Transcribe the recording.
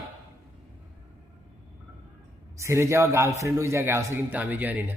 ছেড়ে যাওয়া গার্লফ্রেন্ড ওই জায়গায় আছে, কিন্তু আমি জানি না।